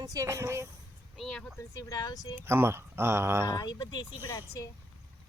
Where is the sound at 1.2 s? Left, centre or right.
Centre.